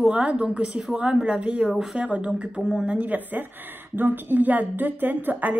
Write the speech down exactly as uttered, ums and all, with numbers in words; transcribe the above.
Donc Sephora me l'avait offert donc pour mon anniversaire. Donc il y a deux teintes à